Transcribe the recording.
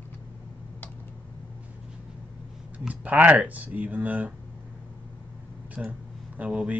These Pirates, even though. So that will be.